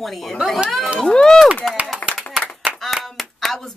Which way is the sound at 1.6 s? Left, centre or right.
Centre.